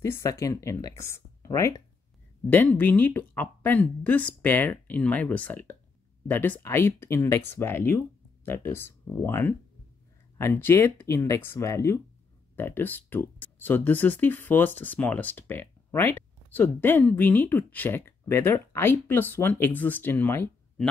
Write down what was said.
The second index, right? Then we need to append this pair in my result. That is ith index value, that is 1, and jth index value, that is 2. So this is the first smallest pair, right? So then we need to check whether I plus 1 exists in my